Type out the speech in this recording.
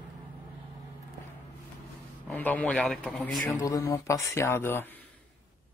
Vamos dar uma olhada que tá acontecendo. Alguém já andou dando uma passeada, ó.